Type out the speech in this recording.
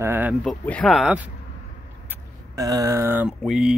But we have, we